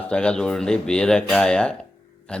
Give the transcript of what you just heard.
లాస్ట్గా చూడండి, బీరకాయ.